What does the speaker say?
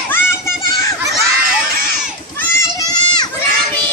बाल विवाह।